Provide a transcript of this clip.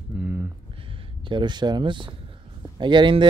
Karushlarimiz. Agar endi.